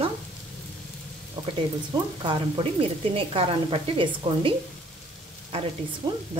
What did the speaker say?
1 table spoon కారం పొడి, మీరు తినే కారాన్ని బట్టి వేసుకోండి. అర టీ స్పూన్.